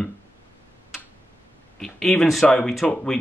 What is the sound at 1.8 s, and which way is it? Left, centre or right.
Speech, centre.